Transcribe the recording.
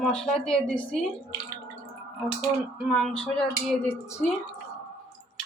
মশলা দিয়ে দিছি, এখন মাংসটা দিয়ে দিচ্ছি।